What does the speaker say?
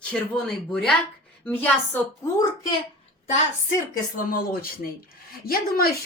Червоний буряк, м'ясо курки та сир кисломолочний. Я думаю, що